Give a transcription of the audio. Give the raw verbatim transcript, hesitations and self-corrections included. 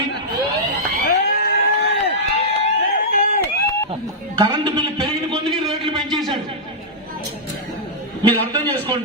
Current bill పెరిగిన కొద్దికి రేట్లు పెంచేశాడు. మీరు అర్థం చేసుకోండి.